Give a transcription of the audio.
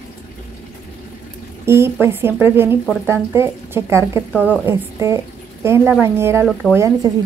Y pues siempre es bien importante checar que todo esté en la bañera. Lo que voy a necesitar.